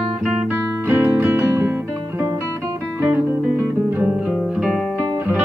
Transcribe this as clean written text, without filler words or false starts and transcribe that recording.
(no speech)